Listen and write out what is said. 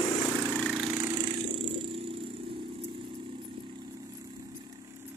(no speech)